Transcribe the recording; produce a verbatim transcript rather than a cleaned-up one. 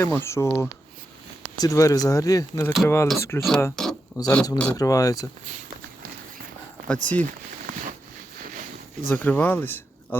Що ці двері взагалі не закривались з ключа, зараз вони закриваються. А ці закривались, але.